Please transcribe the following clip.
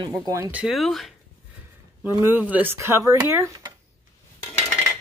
We're going to remove this cover here.